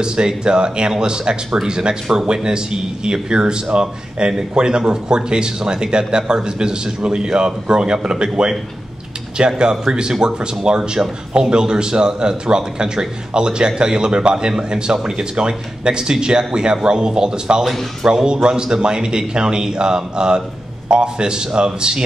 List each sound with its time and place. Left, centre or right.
0.0 s speech: centre
11.0 s a man's voice: right
11.3 s speech: right